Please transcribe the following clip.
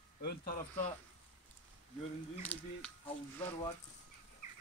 Ön tarafta göründüğü gibi havuzlar var.